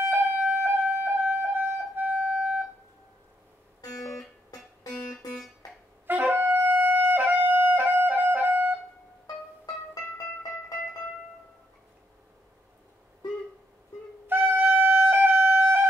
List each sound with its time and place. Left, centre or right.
0.0 s music: right
6.0 s wind instrument: right
14.2 s music: right